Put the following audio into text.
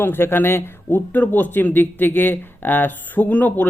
সেখানে উত্তর পশ্চিম দিক থেকে শুকনো।